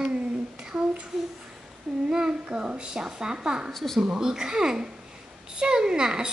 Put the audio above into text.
掏出那个小法宝，是什么？一看，这哪